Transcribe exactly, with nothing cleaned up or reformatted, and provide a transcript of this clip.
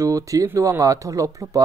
Chu thi hnuanga thaw hlawp hlawp a.